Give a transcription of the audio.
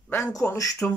Ben konuştum.